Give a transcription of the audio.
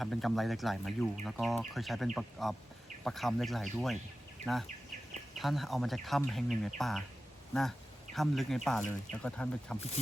ทำเป็นกำไลเหล็กไหลมาอยู่ แล้วก็เคยใช้เป็น ประคำเหล็กไหลด้วยนะ ท่านเอามาจากถ้ำแห่งหนึ่งในป่านะถ้ำลึกในป่าเลย แล้วก็ท่านไปทำพิธี